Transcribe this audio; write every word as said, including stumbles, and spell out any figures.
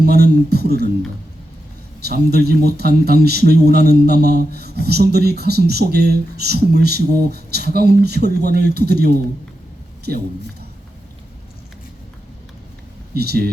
수많은 푸르른 것, 잠들지 못한 당신의 원한은 남아 후손들이 가슴 속에 숨을 쉬고 차가운 혈관을 두드려 깨웁니다. 이제.